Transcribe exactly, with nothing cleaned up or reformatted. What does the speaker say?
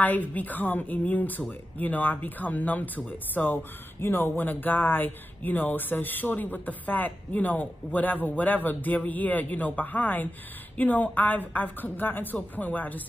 I've become immune to it. You know, I've become numb to it. So, you know, when a guy, you know, says shorty with the fat, you know, whatever, whatever, derriere, you know, behind, you know, I've, I've gotten to a point where I just